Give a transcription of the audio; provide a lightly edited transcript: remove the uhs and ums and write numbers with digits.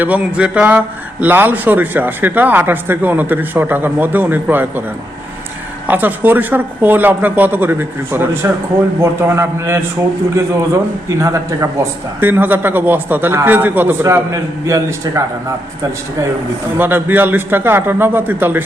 এবং যেটা লাল সরিষা সেটা 28 থেকে 2900 টাকার মধ্যে উনি ক্রয় করেন। আচ্ছা, সরিষার খোল আপনি কত করে বিক্রি করেন? সরিষার খোল বর্তমানে আপনার 70 কেজি ওজন 3000 টাকা বস্তা। 3000 টাকা বস্তা, তাহলে কেজি কত করে? আপনার 42 টাকা 8 আনা, 43 টাকা এরকম বিক্রি। মানে 42 টাকা 8 আনা বা 43।